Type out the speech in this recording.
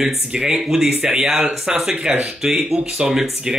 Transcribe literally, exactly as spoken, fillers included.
Multigrains ou des céréales sans sucre ajouté ou qui sont multigrains.